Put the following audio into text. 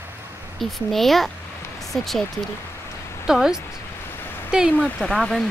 И в нея са 4. Тоест, те имат равен